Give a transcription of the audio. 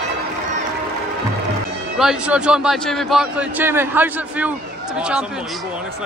Right, so we're joined by Jamie Barclay. Jamie, how's it feel to be champions? Unbelievable, honestly.